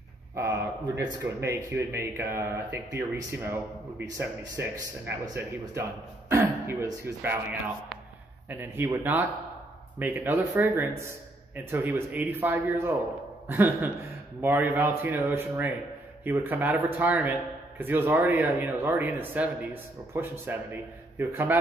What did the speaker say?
Roudnitska would make. He would make, I think Diorissimo would be 76, and that was it. He was done. He was bowing out. And then he would not make another fragrance until he was 85 years old. Mario Valentino Ocean Rain. He would come out of retirement because he was already, was already in his 70s or pushing 70. He would come out